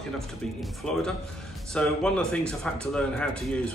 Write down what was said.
Enough to be in Florida. So one of the things I've had to learn how to use